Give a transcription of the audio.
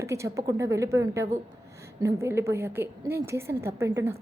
చెప్పకుండా వెళ్ళిపోయి ఉంటావు. నువ్వు వెళ్ళిపోయాకే నేను చేసిన తప్పేంటో నాకు.